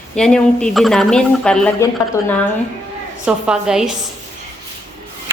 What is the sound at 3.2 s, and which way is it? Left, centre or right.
Speech, centre.